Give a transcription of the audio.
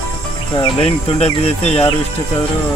Line ತುಂಡಾಗಿ ಬಿದ್ದೈತೆ. ಯಾರು ಇಷ್ಟೊತ್ತಾದರೂ.